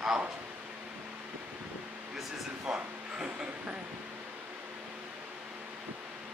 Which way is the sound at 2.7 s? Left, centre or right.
Right.